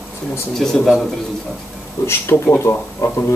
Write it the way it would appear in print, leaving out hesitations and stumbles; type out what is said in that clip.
Ќе се дадат резултатите. Што потоа, ако